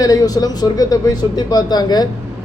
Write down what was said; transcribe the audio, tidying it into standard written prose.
அலைஹி வஸல்லம் சொர்க்கத்தை போய் சுற்றி பார்த்தாங்க.